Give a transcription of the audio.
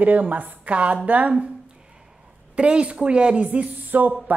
Gramas cada, 3 colheres de sopa.